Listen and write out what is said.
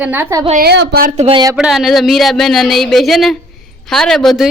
નાથાભાઈ આવ્યા, પાર્થભાઈ આપણા, અને જો મીરાબેન અને એ બે છે ને હારે બધું.